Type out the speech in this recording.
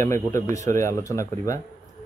ଆମେ ଗୋଟେ ବିଷୟରେ ଆଲୋଚନା କରିବା।